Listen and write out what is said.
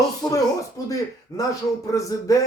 Благослови, Господи, нашого президента.